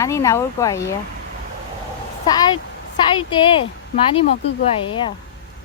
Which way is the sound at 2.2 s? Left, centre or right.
Centre.